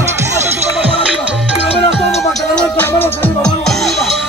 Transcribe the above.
Quiero ver a todos Macalarrón con las manos arriba, mano arriba.